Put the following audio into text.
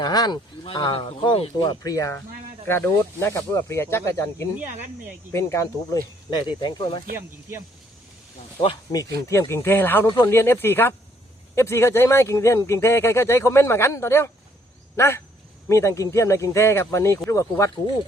อาหาร ข้องตัวเพรียกระโดดนะครับหรือว่าเพรียจักรจันทร์กิน เป็นการถูกเลยแล่ที่แต่งช่วยไหม เทียมกิ่งเทียม วะมีกิ่งเทียมกิ่งเทแล้วน้องส่วนเรียน FC ครับ FC เข้าใจไหมกิ่งเทียมกิ่งเทใครเข้าใจคอมเมนต์มากันตอนเดียว นะ มีทั้งกิ่งเทียมและกิ่งเทครับวันนี้หรือว่ากูวัดกู